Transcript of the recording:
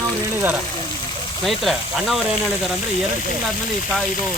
ಅವ್ರು ಹೇಳಿದಾರೆ ಸ್ನೇಹಿತರೆ, ಅಣ್ಣವ್ರು ಏನು ಹೇಳಿದಾರೆ ಅಂದರೆ 2 ತಿಂಗಳಾದ್ಮೇಲೆ ಇದು.